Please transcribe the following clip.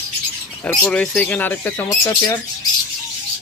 তারপর রয়েছে এখানে আরেকটা চমৎকার পেয়ার।